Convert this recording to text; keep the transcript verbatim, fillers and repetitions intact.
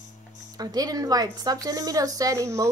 I did invite. Stop sending me those sad emojis.